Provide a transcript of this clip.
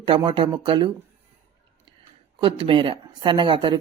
Tomato ముక్కలు, కొత్తిమీర సన్నగా.